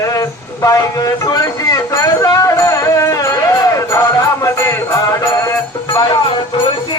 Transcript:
बाई ग तुळशीचं झाड, झाडामध्ये झाड, बाई ग तुळशी.